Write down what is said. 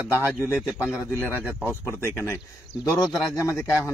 10 जुलै ते 15 जुलै राज्यात पाऊस पडतोय का नाही, दररोज राज्यामध्ये काय होणार.